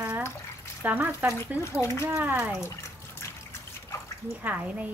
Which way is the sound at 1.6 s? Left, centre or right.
Left.